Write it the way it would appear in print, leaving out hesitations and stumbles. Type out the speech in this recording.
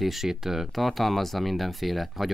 Tartalmazza mindenféle.